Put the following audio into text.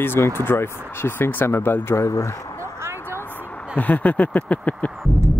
He's going to drive. She thinks I'm a bad driver. No, I don't think that.